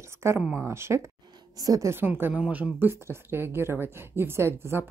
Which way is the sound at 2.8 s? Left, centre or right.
Right.